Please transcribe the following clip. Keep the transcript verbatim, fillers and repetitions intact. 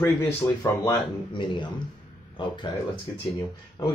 Previously from Latin minium. Okay, let's continue. And we